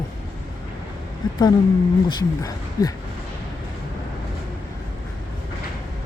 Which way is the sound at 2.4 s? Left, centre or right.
Centre.